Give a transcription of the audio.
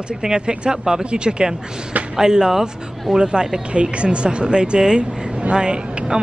Thing I picked up, barbecue chicken. I love all of like the cakes and stuff that they do. Like, oh.